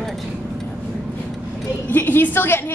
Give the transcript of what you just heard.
He's still getting